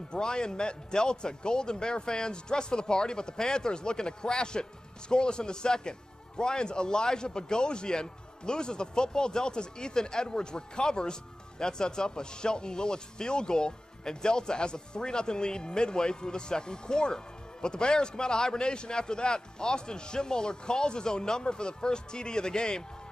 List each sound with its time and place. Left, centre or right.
0.1 s a man's voice: left